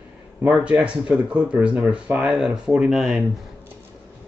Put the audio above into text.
Mark Jackson for the Clippers, number 5 out of 49.